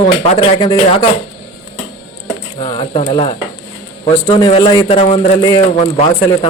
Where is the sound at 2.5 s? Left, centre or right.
Centre.